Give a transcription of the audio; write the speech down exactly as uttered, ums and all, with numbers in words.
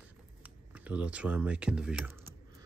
So that's why I'm making the video.